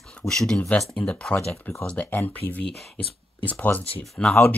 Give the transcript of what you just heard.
We should invest in the project because the NPV is positive. Now, how do